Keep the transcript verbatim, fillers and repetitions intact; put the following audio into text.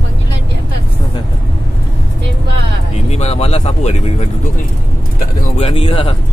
Panggilan di atas. Stand by. Ini malam-malam siapa ada boleh duduk ni? Tak ada orang berani lah.